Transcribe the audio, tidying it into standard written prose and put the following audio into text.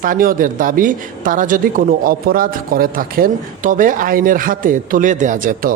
স্থানীয়দের দাবি, তারা যদি কোনো অপরাধ করে থাকেন তবে আইনের হাতে তুলে দেয়া যেত।